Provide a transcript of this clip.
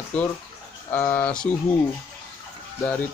Mengatur suhu dari.